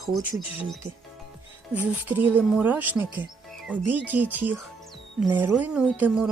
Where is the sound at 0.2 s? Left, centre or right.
Centre.